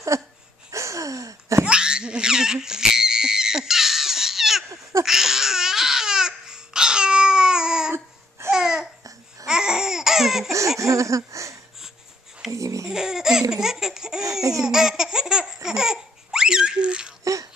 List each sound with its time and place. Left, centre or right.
0.1 s a sound: right
1.6 s laughter: centre
5.0 s babbling: centre
9.5 s laughter: centre
10.8 s laughter: right
12.4 s babbling: right
12.9 s laughter: centre
17.2 s a sound: right